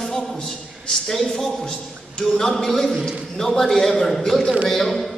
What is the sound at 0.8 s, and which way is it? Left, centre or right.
A man's voice, centre.